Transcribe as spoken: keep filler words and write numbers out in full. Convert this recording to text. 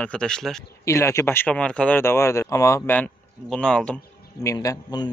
Arkadaşlar. İlla ki başka markalar da vardır ama ben bunu aldım BİM'den. Bunu.